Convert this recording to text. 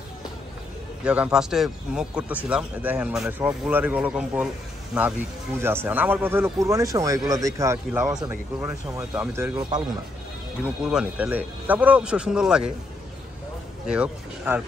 যাই হোক, আমি ফার্স্টে মুখ করতেছিলাম, দেখেন মানে সবগুলারই গলকম্বল নাভি কুজ আছে। মানে আমার কথা হলো কুরবানির সময় এগুলো দেখা কি লাভ আছে নাকি? কুরবানির সময় তো আমি তো এগুলো পালবো না, দিব কুরবানি তাহলে, তারপরে অবশ্য সুন্দর লাগে। যাই হোক, আর।